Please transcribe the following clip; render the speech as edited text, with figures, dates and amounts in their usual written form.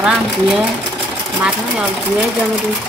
Ram tye, mat me ot tye, jami ducu.